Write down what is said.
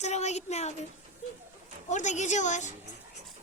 Tarafa gitme abi. Orada gece var.